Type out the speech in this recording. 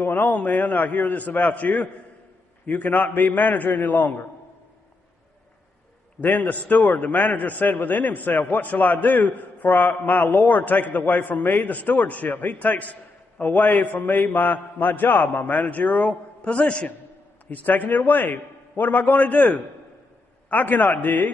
Going on, man? I hear this about you. You cannot be manager any longer. Then the steward, the manager, said within himself, what shall I do? For my Lord taketh away from me the stewardship. He takes away from me my job, my managerial position. He's taking it away. What am I going to do? I cannot dig.